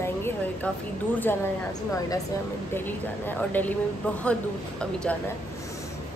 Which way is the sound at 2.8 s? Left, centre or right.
Centre.